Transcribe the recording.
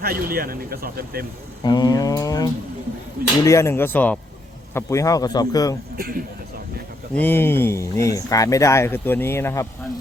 ถ้ายูเรียนะหนึ่งกระสอบเต็ม อ๋อ ยูเรียหนึ่งกระสอบ ครับปุ๋ยเฮ้ากระสอบเครื่อง ๆกระสอบเนี่ยครับ นี่ขาดไม่ได้คือตัวนี้นะครับ